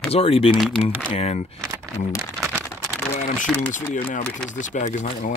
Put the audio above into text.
has already been eaten, and I'm glad I'm shooting this video now because this bag is not going to